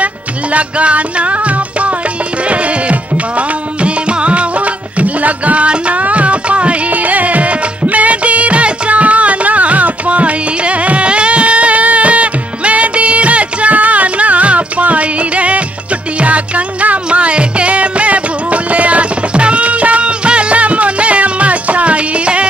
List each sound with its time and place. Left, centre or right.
0.0 s music: right